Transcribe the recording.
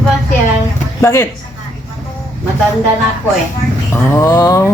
Pasyal, Bakit? Matanda na ako eh. Oh.